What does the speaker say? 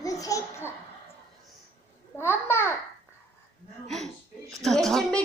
Mama. Kto to?